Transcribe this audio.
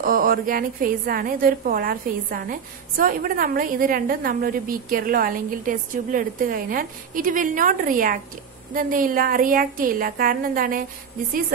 Organic face ആണ്, ഇതൊരു polar face ആണ്. സോ ഇവിടെ നമ്മൾ ഇത് രണ്ടും നമ്മളൊരു ബീക്കറിലോ അല്ലെങ്കിൽ ടെസ്റ്റ് ട്യൂബിലോ എടുത്തു കഴിഞ്ഞാൽ it will not react. ഇതെന്ത് ചെയ്യില്ല? റിയാക്ട് ചെയ്യില്ല. കാരണം എന്താണ്? This is